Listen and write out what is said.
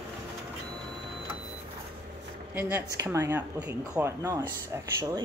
And that's coming up looking quite nice, actually.